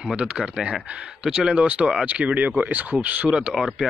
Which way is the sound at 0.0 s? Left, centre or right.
Right.